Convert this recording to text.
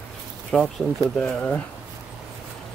Drops into there.